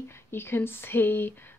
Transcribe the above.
You can see